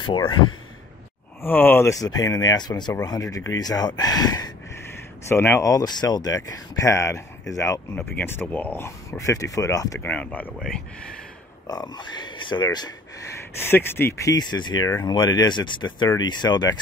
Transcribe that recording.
For. Oh, this is a pain in the ass when it's over 100 degrees out. So now all the CelDeck pad is out and up against the wall. We're 50 foot off the ground, by the way. So there's 60 pieces here, and what it is, it's the 30 CelDeck